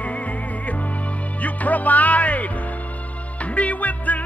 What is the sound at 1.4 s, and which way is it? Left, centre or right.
Music, left.